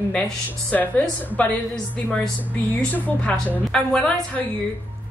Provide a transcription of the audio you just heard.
Mesh surface, but it is the most beautiful pattern. And when I tell you,